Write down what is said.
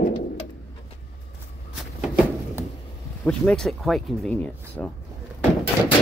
Which makes it quite convenient. So.